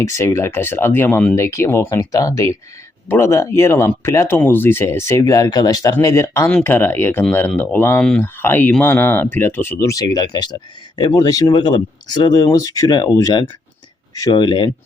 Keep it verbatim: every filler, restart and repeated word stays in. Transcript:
Sevgili arkadaşlar. Adıyaman'daki volkanik dağ değil. Burada yer alan platomuz ise sevgili arkadaşlar nedir? Ankara yakınlarında olan Haymana platosudur sevgili arkadaşlar. Ve burada şimdi bakalım, sıradığımız küre olacak. Şöyle.